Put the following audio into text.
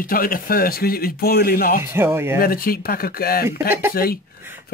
Started at first because it was boiling hot. Oh yeah. We had a cheap pack of Pepsi.